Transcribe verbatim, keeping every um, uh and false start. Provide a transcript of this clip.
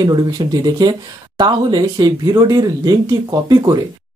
নোটিফিকেশনটি দেখে, তাহলে সেই ভিডিওটির লিঙ্কটি কপি করে।